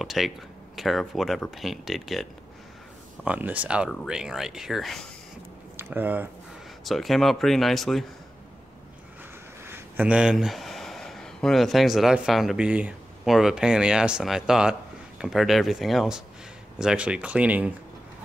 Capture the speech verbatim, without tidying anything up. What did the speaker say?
Take care of whatever paint did get on this outer ring right here. Uh, so it came out pretty nicely. And then one of the things that I found to be more of a pain in the ass than I thought compared to everything else is actually cleaning.